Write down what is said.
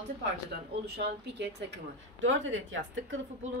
6 parçadan oluşan pike takımı. 4 adet yastık kılıfı bulunuyor.